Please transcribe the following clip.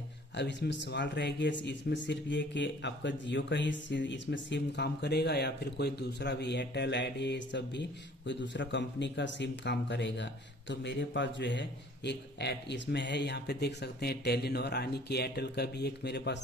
अब इसमें सवाल रह गया, इसमें सिर्फ ये कि आपका जियो का ही इसमें सिम काम करेगा या फिर कोई दूसरा भी एयरटेल, आइडिया, ये सब भी कोई दूसरा कंपनी का सिम काम करेगा। तो मेरे पास जो है एक इसमें है, यहाँ पे देख सकते हैं टेलीनॉर यानी कि एयरटेल का भी एक मेरे पास।